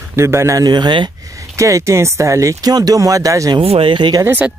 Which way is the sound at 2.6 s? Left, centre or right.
Right.